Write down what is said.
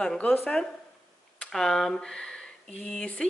Gangosa. Y sí,